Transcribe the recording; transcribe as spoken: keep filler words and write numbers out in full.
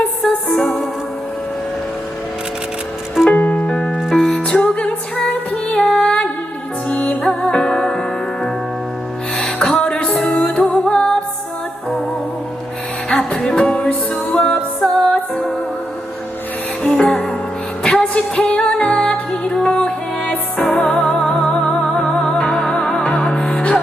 했었어. 조금 창피한 일이지만 걸을 수도 없었고 앞을 볼 수 없어서 난 다시 태어나기로 했어.